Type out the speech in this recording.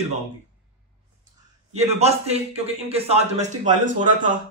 दिलवाऊंगी। ये बेबस थे क्योंकि इनके साथ डोमेस्टिक वायलेंस हो रहा था।